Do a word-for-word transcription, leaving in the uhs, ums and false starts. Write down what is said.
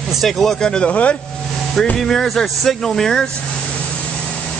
Let's take a look under the hood. Rear view mirrors are signal mirrors.